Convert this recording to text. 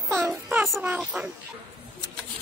Proszę bardzo.